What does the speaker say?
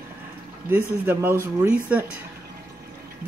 This is the most recent.